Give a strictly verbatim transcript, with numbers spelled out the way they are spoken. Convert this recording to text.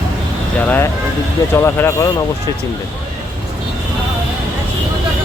যারা এদিক দিয়ে চলাফেরা করেন অবশ্যই চিনবেন।